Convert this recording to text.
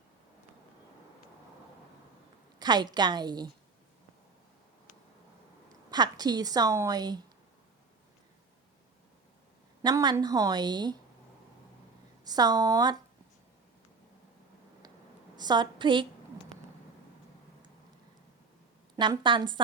ไข่ไก่ ผักชีซอย น้ำมันหอย ซอส ซอสพริก น้ำตาล